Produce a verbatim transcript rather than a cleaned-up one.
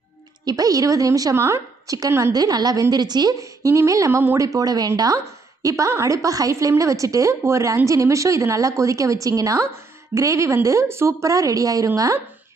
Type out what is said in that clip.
இப்போ இருபது நிமிஷமாக சிக்கன் வந்து நல்லா வெந்துருச்சு. இனிமேல் நம்ம மூடி போட வேண்டாம். இப்போ அடுப்பை ஹை ஃப்ளேமில் வச்சுட்டு ஒரு அஞ்சு நிமிஷம் இது நல்லா கொதிக்க வச்சிங்கன்னா கிரேவி வந்து சூப்பராக ரெடி ஆயிருங்க.